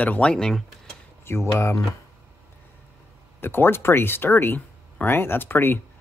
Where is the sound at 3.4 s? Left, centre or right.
Left.